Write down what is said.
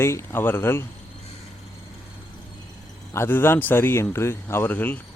அவர்கள் அதுதான் சரி என்று அவர்கள்.